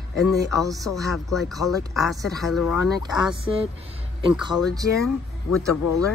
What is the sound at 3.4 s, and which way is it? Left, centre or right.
Speech, centre.